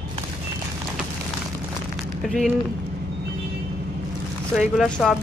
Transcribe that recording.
Rin. So এগুলো সব।